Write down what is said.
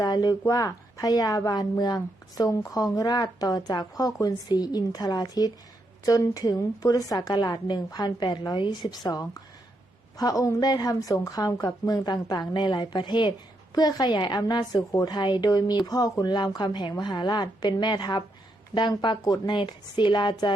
ารึกว่าพญาบาลเมือง ทรงครองราชย์ต่อจากพ่อขุนศรีอินทราทิตย์จนถึงพุทธศักราช 1822 พระองค์ได้ทำสงครามกับเมืองต่างๆ ในหลายประเทศ เพื่อขยายอำนาจสุโขทัย โดยมีพ่อขุนรามคำแหงมหาราชเป็นแม่ทัพ ดังปรากฏในศิลาจา